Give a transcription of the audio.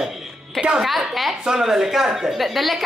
Che carte? Sono delle carte. Delle.